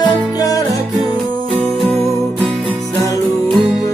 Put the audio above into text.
Maafkan aku selalu.